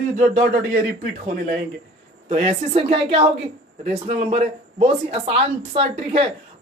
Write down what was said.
Dot dot ये repeat होने लगेंगे। तो ऐसी संख्याएं क्या होगी, रेशनल नंबर है। बहुत ही आसान सा ट्रिक है।